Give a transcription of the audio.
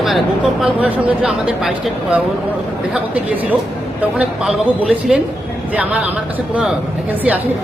মানে গৌতম পাল মহাশয়ের সঙ্গে যে আমাদের 22 দেখা করতে গিয়েছিল, তো ওখানে পালবাবু বলেছিলেন যে আমার কাছে কোনো ভ্যাকেন্সি আসেনি।